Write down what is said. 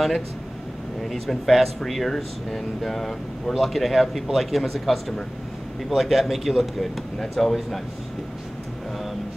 On it, and he's been fast for years, and we're lucky to have people like him as a customer. People like that make you look good, and that's always nice.